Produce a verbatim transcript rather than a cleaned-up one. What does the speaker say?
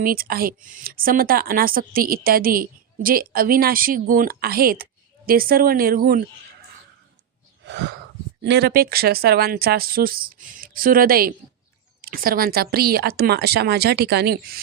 मीच आहे. समता, अनासक्ती इत्यादी जे अविनाशी गुण आहेत ते सर्व निर्गुण, निरपेक्ष, सर्वांचा सुहृदय, सर्वांचा प्रिय आत्मा अशा माझ्या ठिकाणी.